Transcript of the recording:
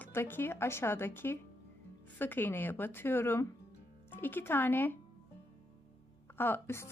Alttaki aşağıdaki sık iğneye batıyorum. 2 tane üst.